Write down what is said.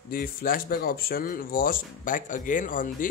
The flashback option was back again on the